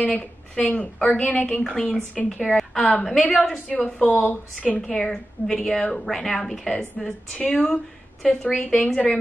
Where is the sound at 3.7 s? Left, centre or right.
Left.